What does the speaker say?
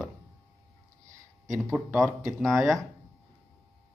Input torque कितना आया?